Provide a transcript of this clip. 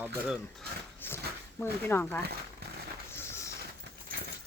Runt. มื่นพี่น้องค่ะ